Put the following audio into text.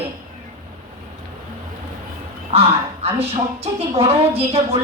আর আমি সবচেয়ে বড় যেটা বল।